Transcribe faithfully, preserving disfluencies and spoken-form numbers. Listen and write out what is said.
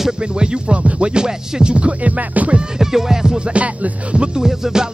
Tripping, where you from? Where you at? Shit, you couldn't map Chris if your ass was an atlas. Look through hills and valleys.